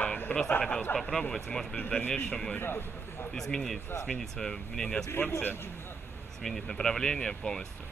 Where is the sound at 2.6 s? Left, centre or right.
Left.